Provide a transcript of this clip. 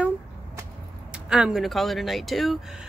I'm gonna call it a night too.